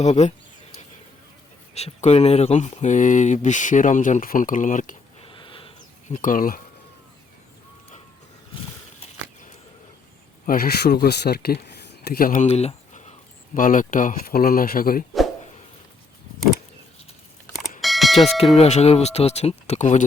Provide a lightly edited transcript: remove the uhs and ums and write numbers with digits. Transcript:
হবে হিসাব করে নিয়ে এরকম এই বিশ্বে রমজান ফোন করলাম আর কি, করলা আসা শুরু করছে আর কি। দেখি আলহামদুলিল্লাহ ভালো একটা ফলন আশা করি। আজকের ভিডিও আশা করি বুঝতে পারছেন। তো।